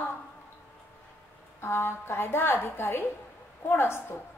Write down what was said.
कायदा अधिकारी कोण असतो?